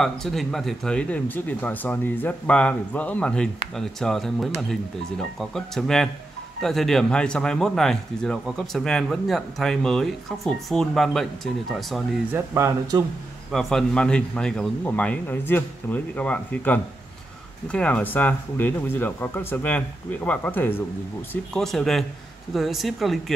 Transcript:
Trên hình bạn thể thấy đây là một chiếc điện thoại Sony Z3 bị vỡ màn hình đang được chờ thay mới màn hình tại di động cao cấp.vn. Tại thời điểm 221 này thì di động cao cấp.vn vẫn nhận thay mới, khắc phục full ban bệnh trên điện thoại Sony Z3 nói chung và phần màn hình cảm ứng của máy nói riêng thì mới vị các bạn khi cần. Những khách hàng ở xa không đến được với di động cao cấp.vn, quý vị các bạn có thể dùng dịch vụ ship code COD. Chúng tôi sẽ ship các linh kiện.